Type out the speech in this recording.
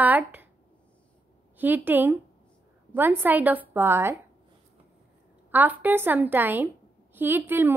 Start heating one side of bar. After some time, heat will